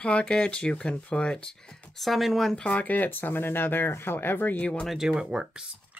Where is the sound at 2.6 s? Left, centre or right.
Left.